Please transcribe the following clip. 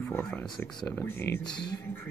4, 5, 6, 7, 8.